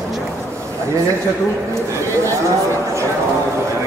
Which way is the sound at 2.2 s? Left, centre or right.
Right.